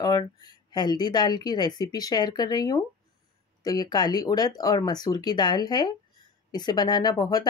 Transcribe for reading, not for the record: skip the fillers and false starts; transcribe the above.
और हेल्दी दाल की recipe share कर रही हूँ। तो ये काली उड़द और मसूर की दाल है। इसे बनाना बहुत